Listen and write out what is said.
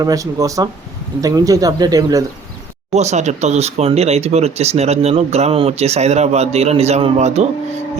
Information కోసం. ఇంతకు మించి అయితే అప్డేట్ ఏం లేదు. ఇంకోసారి చెప్తా చూసుకోండి. రైతు పేరు వచ్చేసి నిరంజన్, గ్రామం వచ్చేసి హైదరాబాద్ దగ్గర నిజామాబాదు.